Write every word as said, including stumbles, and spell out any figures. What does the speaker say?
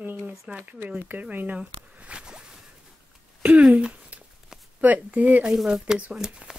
Is not really good right now. But the, I love this one.